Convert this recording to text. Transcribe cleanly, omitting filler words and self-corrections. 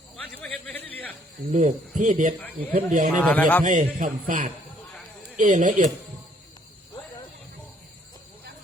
ลูกที่เด็ดคนเดียวในประเทศไทยคำฟาด เอ101